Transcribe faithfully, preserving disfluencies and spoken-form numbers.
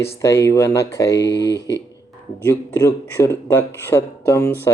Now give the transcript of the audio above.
స్తైవ నఖైః. దిదృక్షుర్దక్షత్వం.